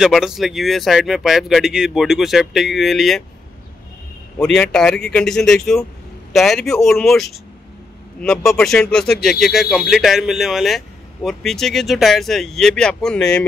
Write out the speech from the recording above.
ज़बरदस्त लगी हुई है। साइड में पाइप गाड़ी की बॉडी को सेफ्टी के लिए। और यहाँ टायर की कंडीशन देख सकते हो, टायर भी ऑलमोस्ट 90% प्लस तक जेके का कंप्लीट टायर मिलने वाले हैं। और पीछे के जो टायर्स है ये भी आपको नए।